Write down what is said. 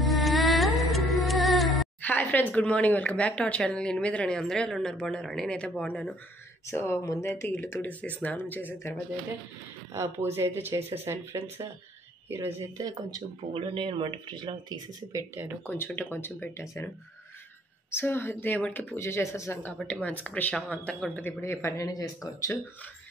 Hi friends, good morning, welcome back to our channel. ఎనిమిది రాణి. అందరూ ఎలా ఉన్నారు? బాగున్నారు? నేనైతే బాగున్నాను. సో ముందైతే ఇల్లు తుడిసి స్నానం చేసిన తర్వాత అయితే పూజ అయితే చేసేసాను ఫ్రెండ్స్. ఈరోజైతే కొంచెం పువ్వులు ఉన్నాయి అనమాట, ఫ్రిడ్జ్లో తీసేసి పెట్టాను, కొంచెం అంటే కొంచెం పెట్టేశాను. సో దేవుడికి పూజ చేసేసాం కాబట్టి మనసుకు ప్రశాంతంగా ఉంటుంది. ఇప్పుడు ఏ పనైనా చేసుకోవచ్చు.